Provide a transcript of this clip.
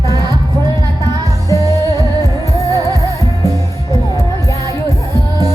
ต่างคนละต่างเดิน แล้วอย่าอยู่เธอ